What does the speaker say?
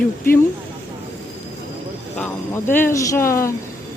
Юпім. Там одежа.